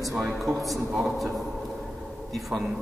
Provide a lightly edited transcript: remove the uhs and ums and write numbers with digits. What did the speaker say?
Zwei kurzen Worte, die von